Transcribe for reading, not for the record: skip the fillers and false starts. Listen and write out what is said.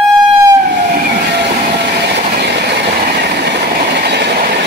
(no speech)